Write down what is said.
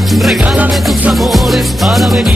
Regálame tus amores para venir.